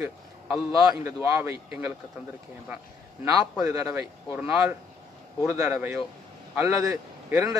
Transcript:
அல்லாஹ் இந்த துஆவை எங்களுக்கு தந்திருக்கின்றான். 40 தடவை, ஒரு நாள் ஒரு தடவையோ அல்லது 2.